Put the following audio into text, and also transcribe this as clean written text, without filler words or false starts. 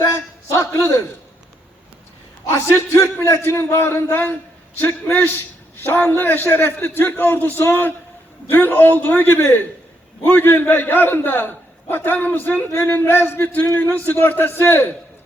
Saklıdır. Asil Türk milletinin bağrından çıkmış şanlı ve şerefli Türk ordusu dün olduğu gibi bugün ve yarın da vatanımızın bölünmez bütünlüğünün sigortası.